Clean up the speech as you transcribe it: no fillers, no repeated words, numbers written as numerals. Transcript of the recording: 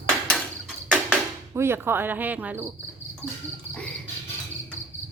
อุ้ยอย่าเคาะให้ละแห้งนะลูก